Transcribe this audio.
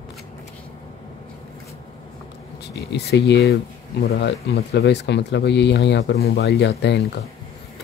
इससे ये मुराद मतलब है, इसका मतलब है ये यहाँ पर मोबाइल जाता है इनका।